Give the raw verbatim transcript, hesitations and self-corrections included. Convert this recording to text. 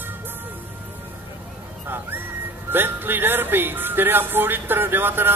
Bentley Derby, čtyři a půl litr, devatenáct.